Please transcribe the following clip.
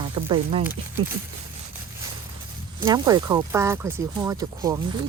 กับใบไม้ ยามข่อยเข้าป่าข่อยสิห่อเจ้าของดี